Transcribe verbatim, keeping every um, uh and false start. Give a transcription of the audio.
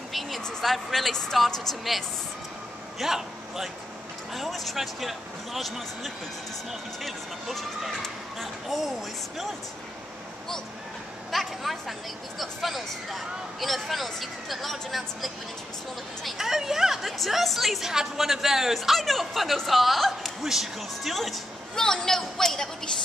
Conveniences I've really started to miss. Yeah, like, I always try to get large amounts of liquids into small containers in my potions class, and I always spill it. Well, back at my family, we've got funnels for that. You know, funnels, you can put large amounts of liquid into a smaller container. Oh yeah, the Dursleys had one of those. I know what funnels are. We should go steal it. Ron, no way, that would be